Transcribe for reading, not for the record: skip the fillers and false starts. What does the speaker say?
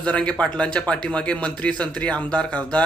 जरांगे पाटलांच्या पाठीमागे मंत्री, संत्री, आमदार, खासदार.